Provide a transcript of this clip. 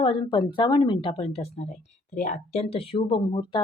वाजून 55 मिनिटापर्यंत असणार आहे. तर या अत्यंत शुभ मुहूर्ता.